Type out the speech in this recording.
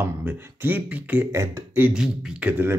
Mamme tipiche ed edipiche delle